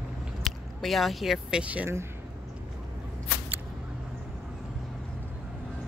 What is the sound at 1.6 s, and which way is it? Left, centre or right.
Speech, right.